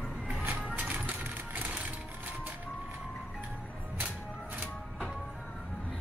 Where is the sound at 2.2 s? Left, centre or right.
Right.